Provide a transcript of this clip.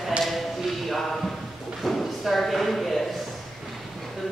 Ahead, we start getting gifts. The